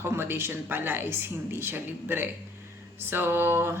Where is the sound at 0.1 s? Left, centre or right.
Right.